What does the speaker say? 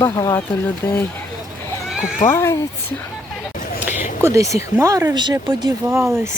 Багато людей купається. Кудись і хмари вже подівались.